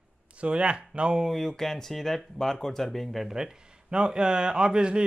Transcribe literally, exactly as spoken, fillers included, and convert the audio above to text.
So yeah, now you can see that barcodes are being read, right? Now uh, obviously.